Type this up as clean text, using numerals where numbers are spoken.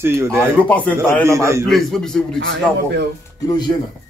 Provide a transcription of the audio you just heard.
See you there. Ah, Europa Center yẹn na my place wey be say we dey sit down for. Kí ló ń ṣe náà?